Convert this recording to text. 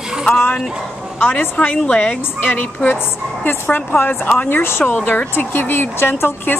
On his hind legs, and he puts his front paws on your shoulder to give you gentle kisses.